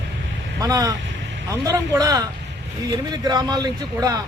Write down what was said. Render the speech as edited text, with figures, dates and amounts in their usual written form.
మన అందరం కూడా ఈ 8 గ్రామాల నుంచి కూడా.